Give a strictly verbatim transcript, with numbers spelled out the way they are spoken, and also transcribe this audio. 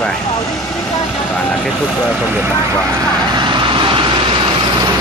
Đoàn đã kết thúc công việc tặng quà.